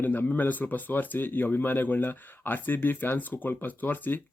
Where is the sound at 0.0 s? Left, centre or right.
Left.